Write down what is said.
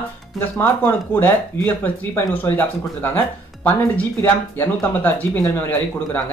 இந்த ஸ்மார்ட் போனுக்கு கூட UFS 3.0 storage option கொடுத்துருக்காங்க. 12 GB RAM, 256 GB internal memory வரைக்கும் கொடுக்குறாங்க.